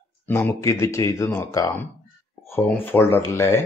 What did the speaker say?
നമുക്കിത് ചെയ്തു നോക്കാം. ഹോം ഫോൾഡറിലെ.